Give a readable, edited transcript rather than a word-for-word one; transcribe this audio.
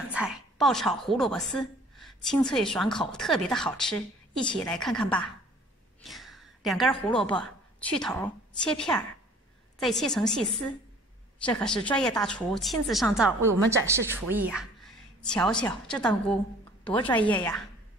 菜爆炒胡萝卜丝，清脆爽口，特别的好吃，一起来看看吧。两根胡萝卜去头切片儿，再切成细丝。这可是专业大厨亲自上灶为我们展示厨艺呀！瞧瞧这刀工多专业呀！